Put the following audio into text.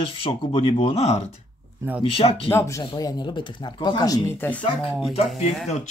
Też w szoku, bo nie było nart. No misiaki. Dobrze, bo ja nie lubię tych nart. Kochani, Pokaż mi te moje. I tak piękne.